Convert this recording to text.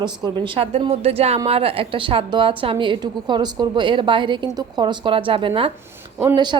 খরচ করবেন। সাধ্যের মধ্যে যে আমার একটা সাধ্য আছে আমি এটুকু খরচ করব, এর বাইরে কিন্তু খরচ করা যাবে না। অন্যের সাথে।